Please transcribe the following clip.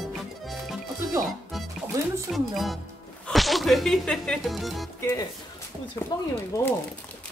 아, 저기요. 아, 왜 이러시는데요? 왜 이래. 무섭게. 제빵이에요, 이거.